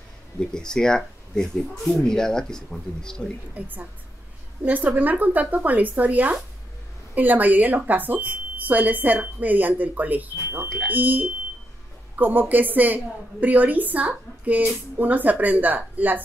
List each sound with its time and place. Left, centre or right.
0.4 s speech: centre
3.5 s speech: right